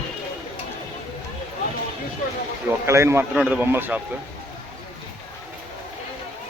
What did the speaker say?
ఈ ఒక్క లైన్ మాత్రమే ఉంటుంది బొమ్మల షాప్.